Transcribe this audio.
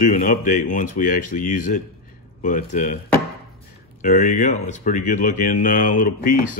Do an update once we actually use it, but there you go. It's a pretty good looking little piece.